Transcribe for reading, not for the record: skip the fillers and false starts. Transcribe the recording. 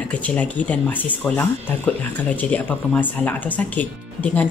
Kecil lagi dan masih sekolah, takutlah kalau jadi apa-apa masalah atau sakit. Dengan